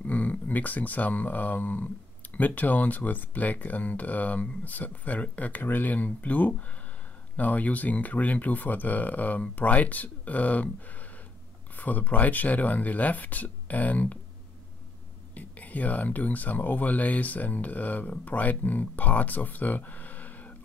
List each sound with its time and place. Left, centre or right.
0.0 s speech: left
15.3 s speech: left